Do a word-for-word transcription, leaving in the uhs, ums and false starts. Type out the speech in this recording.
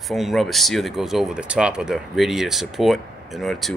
Foam rubber seal that goes over the top of the radiator support in order to